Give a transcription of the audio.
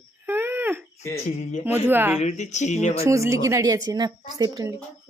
হ্যাঁ। মধুয়া ছুঁচ লিখে দাঁড়িয়ে আছে না সেপ্টেন।